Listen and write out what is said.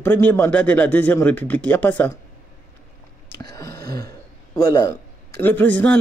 Premier mandat de la Deuxième République. Il n'y a pas ça. Voilà. Le président.